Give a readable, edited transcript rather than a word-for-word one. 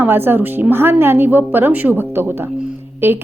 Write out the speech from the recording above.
नावाचा ऋषी महाज्ञानी व परमशिवभक्त होता. एक.